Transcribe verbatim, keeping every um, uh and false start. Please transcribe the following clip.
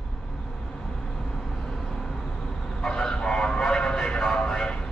発車します。ドアにご注意ください。